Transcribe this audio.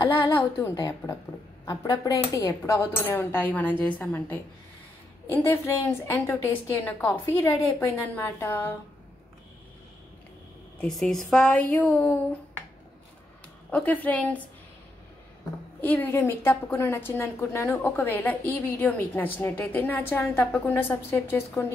అలా అలా అవుతూ ఉంటాయి అప్పుడప్పుడు. అప్పుడప్పుడు ఏంటి, ఎప్పుడు అవుతూనే ఉంటాయి మనం చేసామంటే. ఇంతే ఫ్రెండ్స్, ఎంతో టేస్టీ అయిన కాఫీ రెడీ అయిపోయిందనమాట. This is for you. Okay friends, ఈ వీడియో మీకు తప్పకుండా నచ్చింది అనుకుంటున్నాను. ఒకవేళ ఈ వీడియో మీకు నచ్చినట్టయితే నా ఛానల్ తప్పకుండా సబ్స్క్రైబ్ చేసుకోండి.